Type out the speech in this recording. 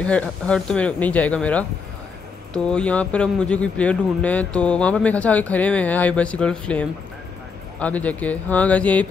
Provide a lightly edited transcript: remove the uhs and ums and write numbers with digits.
Hurt तो मेरा नहीं जाएगा मेरा। तो यहाँ पर अब मुझे कोई प्लेयर ढूंढना है, तो वहाँ पर मेरे ख्याल से आगे खड़े हुए हैं high bicycle flame आगे जाके। हाँ गाइस, यही।